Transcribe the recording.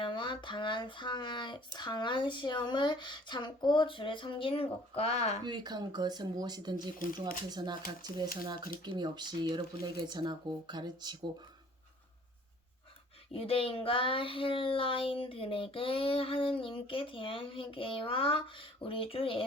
당한 시험을 참고 주를 섬기는 것과 유익한 것은 무엇이든지 공중 앞에서나 각 집에서나 거리낌이 없이 여러분에게 전하고 가르치고 유대인과 헬라인들에게 하느님께 대한 회개와 우리 주.